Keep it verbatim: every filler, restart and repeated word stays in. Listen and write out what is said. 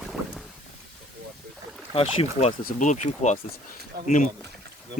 А чим хвастатися? Було б чим хвастатися. Нем-